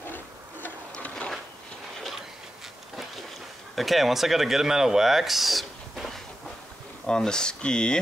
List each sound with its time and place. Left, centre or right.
0.0 s tick-tock: left
3.7 s speech: centre
7.1 s speech: centre